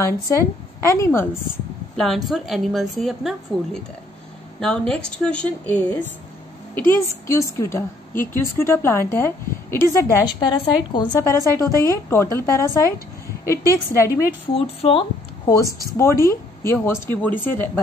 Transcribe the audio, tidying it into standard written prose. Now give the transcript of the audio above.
Plants and animals, plants और animals से ही अपना फूड लेता है। Now next question is, it is Cuscuta. ये क्यूस्क्यूटा प्लांट है। It is a dash parasite. कौन सा पैरासाइट होता है ये? Total parasite. It takes readymade food from host body. ये होस्ट की बॉडी से